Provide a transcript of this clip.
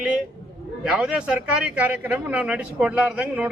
ಯಾವುದೇ ಸರ್ಕಾರಿ ಕಾರ್ಯಕ್ರಮ ನಾವು ನಡೆಸಿಕೊಡ್ಲಾರ್ದಂಗೆ.